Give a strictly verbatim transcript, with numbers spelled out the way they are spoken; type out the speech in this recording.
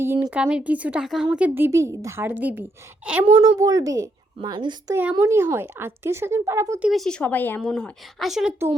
ইনকামের কিছু টাকা আমাকে দিবি, ধার দিবি, এমনও বলবে। মানুষ তো এমনই হয়, আত্মীয় স্বজন, পাড়া প্রতিবেশী সবাই এমন হয়। আসলে।